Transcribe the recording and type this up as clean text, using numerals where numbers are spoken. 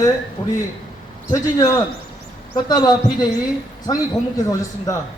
우리 최진현 떴다방 비대위 상임 고문께서 오셨습니다.